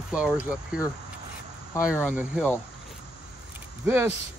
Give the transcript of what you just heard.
Flowers up here higher on the hill. This